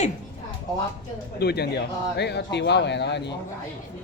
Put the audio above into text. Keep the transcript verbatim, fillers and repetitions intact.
เพราะว่า ดูดอย่างเดียว เอ้ยเอาตีว่าวไงแล้วอันนี้ ไกล